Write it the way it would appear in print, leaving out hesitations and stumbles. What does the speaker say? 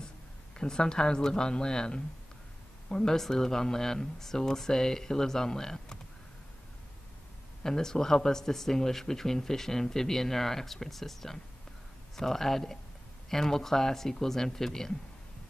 Can sometimes live on land, or mostly live on land, so we'll say it lives on land. And this will help us distinguish between fish and amphibian in our expert system. So I'll add animal class equals amphibian.